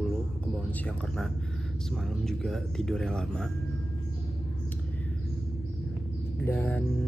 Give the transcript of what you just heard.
Aku bangun siang karena semalam juga tidurnya lama. Dan